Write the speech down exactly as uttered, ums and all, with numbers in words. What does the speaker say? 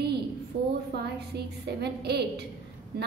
Three, four, five, six, seven, eight.